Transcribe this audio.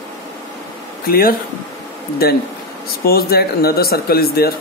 Clear? Then suppose that another circle is there.